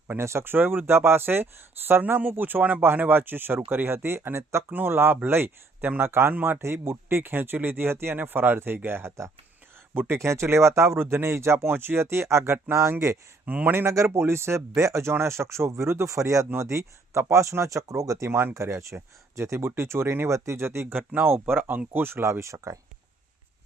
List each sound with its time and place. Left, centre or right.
0.2 s speech: right
0.5 s speech: right
10.2 s speech: right
10.9 s speech: right
11.2 s speech: right
12.0 s speech: right
13.4 s speech: right
13.7 s speech: right
15.2 s speech: right
16.6 s speech: right
19.4 s speech: right
20.9 s speech: right
21.9 s speech: right